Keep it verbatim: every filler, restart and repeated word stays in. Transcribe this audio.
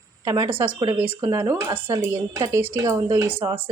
Tomato sauce కూడా వేసుకున్నాను. అస్సలు ఎంత టేస్టీగా ఉందో ఈ సాస్.